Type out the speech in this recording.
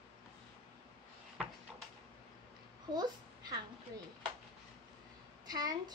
Who's hungry? Time.